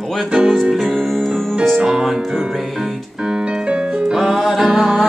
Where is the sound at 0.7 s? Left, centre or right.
Centre.